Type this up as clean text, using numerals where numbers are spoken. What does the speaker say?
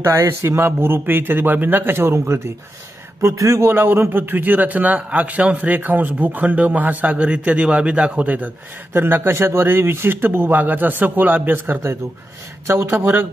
आहे, सीमा, भूरूपे इत्यादी बाबी नकाशावरून कळते. पृथ्वी गोलावरून पृथ्वीची रचना, अक्षांश, रेखांश, भूखंड, महासागर इत्यादी बाबी दाखवता येतात. तर नकाशाद्वारे विशिष्ट भूभागाचा सखोल अभ्यास करता येतो. चौथा फरक.